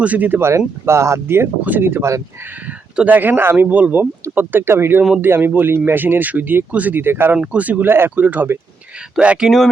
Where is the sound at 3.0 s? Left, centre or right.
Right.